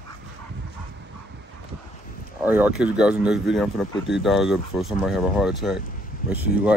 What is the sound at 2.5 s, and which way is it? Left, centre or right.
Speech, centre.